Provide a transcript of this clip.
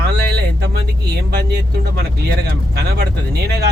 ఆన్లైన్లో ఎంతమందికి ఏం పని చేస్తుండో మనకు క్లియర్గా కనబడుతుంది. నేనే కాదు.